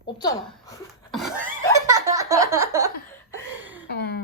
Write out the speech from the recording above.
없잖아.